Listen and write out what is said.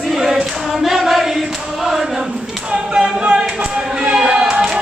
शाम गरीबानम।